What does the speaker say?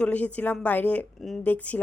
চলে এসেছিলাম বাইরে, দেখছিলাম।